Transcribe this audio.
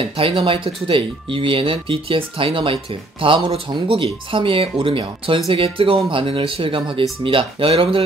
다이너마이트 Today, 2위에는 BTS 다이너마이트, 다음으로 정국이 3위에 오르며 전세계 뜨거운 반응을 실감하게 했습니다. 여러분들.